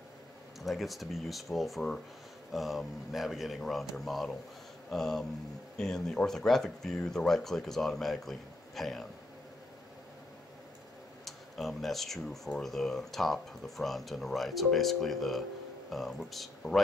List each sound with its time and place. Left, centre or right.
0.6 s speech: centre
4.8 s a sound: centre
5.8 s speech: centre
11.2 s speech: centre